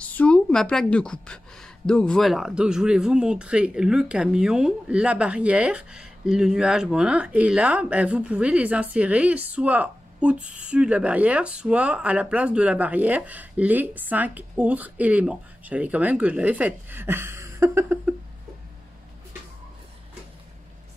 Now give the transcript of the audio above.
Sous ma plaque de coupe. Donc voilà, donc je voulais vous montrer le camion, la barrière, le nuage, bon, et là, vous pouvez les insérer soit au-dessus de la barrière, soit à la place de la barrière, les 5 autres éléments. Je savais quand même que je l'avais faite.